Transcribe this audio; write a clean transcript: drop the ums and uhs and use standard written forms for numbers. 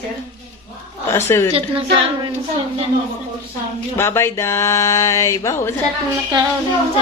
Pasod. Chat na ka. Bye-bye, Day. Bawo. Chat na ka.